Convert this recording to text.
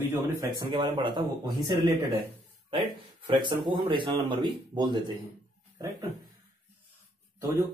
जो हमने फ्रैक्शन के बारे में पढ़ा था वो वहीं से रिलेटेड है, राइट। फ्रैक्शन को हम रेशनल नंबर भी बोल देते हैं, करेक्ट। तो जो